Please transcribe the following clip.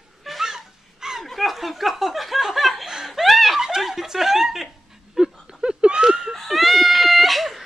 Go, go, go! What are you doing?